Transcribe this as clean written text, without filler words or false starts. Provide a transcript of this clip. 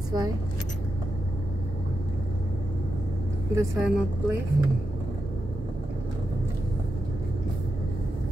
That's why I'm not playful.